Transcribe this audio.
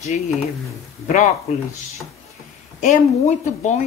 De brócolis. É muito bom.